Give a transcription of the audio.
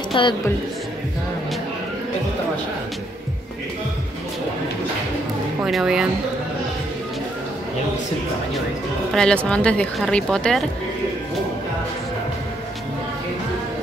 Está Deadpool. Bueno, vean. Para los amantes de Harry Potter.